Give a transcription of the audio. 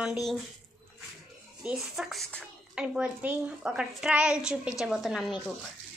ఇది సక్స్ అని పోతే ఒక ట్రయల్ చూపించబోతున్నాం మీకు.